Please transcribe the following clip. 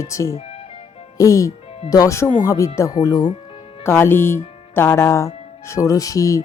এই দশমহাবিদ্যা হল কালী, তারা, ষোড়শী।